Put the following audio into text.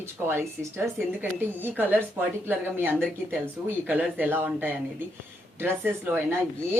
తీసుకోవాలి సిస్టర్స్, ఎందుకంటే ఈ కలర్స్ పర్టికులర్గా మీ అందరికీ తెలుసు ఈ కలర్స్ ఎలా ఉంటాయి అనేది. డ్రెస్సెస్లో అయినా ఏ